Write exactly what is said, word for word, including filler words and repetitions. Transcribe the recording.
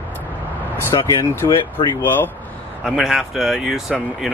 Stuck into it pretty well. I'm gonna have to use some, you know,